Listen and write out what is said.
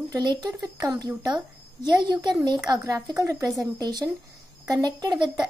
Related with computer, here you can make a graphical representation connected with the